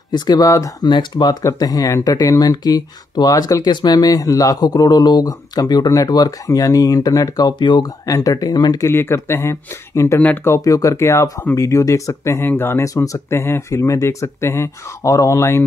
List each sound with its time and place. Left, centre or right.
0.1 s speech: left
0.8 s speech: left
1.6 s speech: left
8.1 s speech: left
8.8 s speech: left
12.8 s speech: left